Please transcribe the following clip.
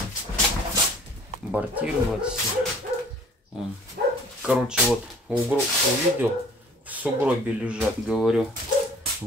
Бортировать все. Короче, вот увидел, в сугробе лежат, говорю.